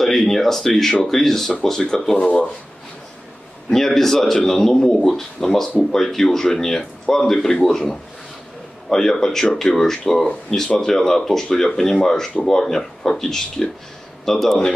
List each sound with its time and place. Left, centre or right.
0.0 s speech: centre
2.1 s speech: left
3.7 s speech: centre